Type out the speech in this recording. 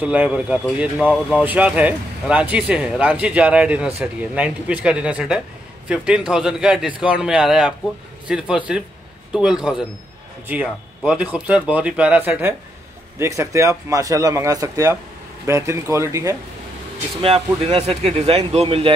वबरकातुहू। ये नौशाद है, रांची से है, रांची जा रहा है डिनर सेट। ये 90 पीस का डिनर सेट है, 15,000 का डिस्काउंट में आ रहा है आपको सिर्फ और सिर्फ 12,000। जी हाँ, बहुत ही खूबसूरत, बहुत ही प्यारा सेट है, देख सकते हैं आप, माशाल्लाह मंगा सकते हैं आप, बेहतरीन क्वालिटी है। इसमें आपको डिनर सेट के डिज़ाइन दो मिल जाएंगे।